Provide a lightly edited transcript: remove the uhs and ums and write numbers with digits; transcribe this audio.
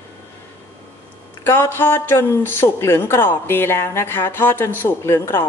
ก็ทอดจนสุกเหลืองกรอบดีแล้วนะคะ ทอดจนสุกเหลืองกรอบ